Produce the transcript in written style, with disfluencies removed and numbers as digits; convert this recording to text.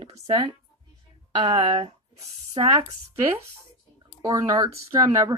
100%. Saks Fifth or Nordstrom, never